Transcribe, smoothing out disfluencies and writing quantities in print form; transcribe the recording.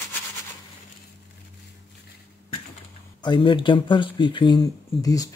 I made jumpers between these